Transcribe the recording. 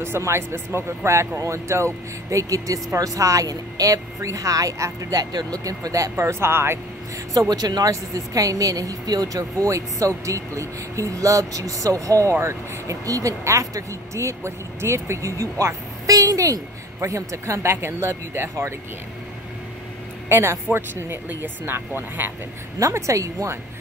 Somebody's been smoking crack or on dope, they get this first high, and every high after that, they're looking for that first high. So what your narcissist came in and he filled your void so deeply. He loved you so hard. And even after he did what he did for you, you are fiending for him to come back and love you that hard again. And unfortunately, it's not going to happen. Now, I'm going to tell you one.